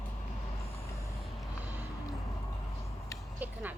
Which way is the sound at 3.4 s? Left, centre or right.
Centre.